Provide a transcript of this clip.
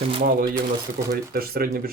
Мало є в нас такого теж середньобюджетного.